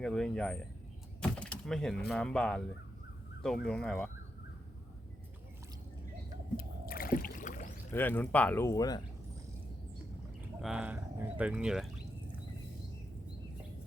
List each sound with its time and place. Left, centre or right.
0.0 s speech: centre
6.8 s rowboat: left
7.9 s speech: centre
10.6 s speech: centre